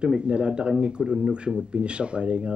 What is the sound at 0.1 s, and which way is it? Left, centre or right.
Speech, right.